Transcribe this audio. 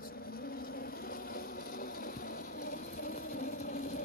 (no speech)